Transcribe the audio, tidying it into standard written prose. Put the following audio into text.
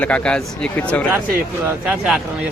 काका आज 21 4 411.